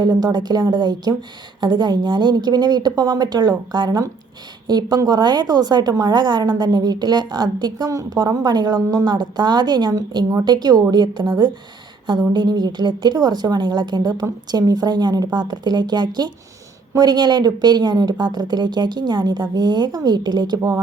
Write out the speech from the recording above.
തുടക്കലും അങ്ങോട്ട് കഴിക്കും. അത് കഴിഞ്ഞാലേ എനിക്ക് പിന്നെ വീട്ടിൽ പോകാൻ പറ്റുള്ളൂ. കാരണം ഇപ്പം കുറേ ദിവസമായിട്ട് മഴ കാരണം തന്നെ വീട്ടിൽ അധികം പുറം പണികളൊന്നും നടത്താതെ ഞാൻ ഇങ്ങോട്ടേക്ക് ഓടിയെത്തണത്. അതുകൊണ്ട് ഇനി വീട്ടിലെത്തിയിട്ട് കുറച്ച് പണികളൊക്കെ ഉണ്ട്. അപ്പം ചെമ്മീൻ ഫ്രൈ ഞാനൊരു പാത്രത്തിലേക്കാക്കി, മുരിങ്ങയിലേന്റെ ഉപ്പേരി ഞാനൊരു പാത്രത്തിലേക്കാക്കി. ഞാനിതാ വേഗം വീട്ടിലേക്ക് പോവാൻ.